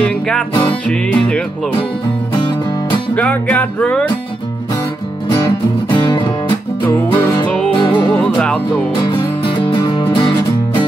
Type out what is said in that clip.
Ain't got no cheating clothes. God got drunk, threw her clothes out door.